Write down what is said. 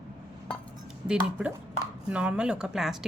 దీన్ని ఇప్పుడు నార్మల్ ఒక ప్లాస్టిక్